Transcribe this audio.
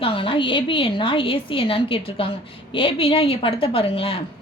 AB என்ன, AC என்னன்னு கேட்டிருக்காங்க. ஏபினா இங்கே படத்தை பாருங்களேன்.